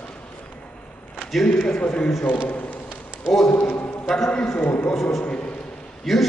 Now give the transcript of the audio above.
11月場所優勝、大関貴景勝を表彰して優勝。